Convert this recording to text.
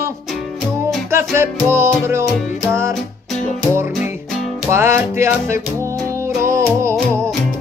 Nunca se podrá olvidar, yo por mi parte aseguro.